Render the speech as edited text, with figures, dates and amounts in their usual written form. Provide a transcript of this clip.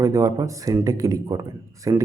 করে দেওয়ার পর সেন্ডে ক্লিক করবেন। সেন্ডে।